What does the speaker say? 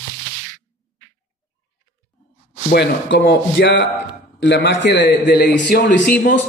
Bueno, como ya la magia de la edición lo hicimos.